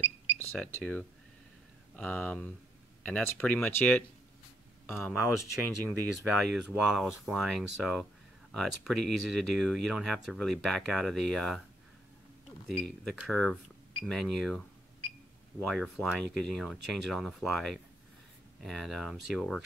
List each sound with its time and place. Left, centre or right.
0.4 s cash register: centre
2.0 s speech: centre
5.3 s speech: right
6.4 s speech: centre
12.6 s speech: centre
15.6 s speech: centre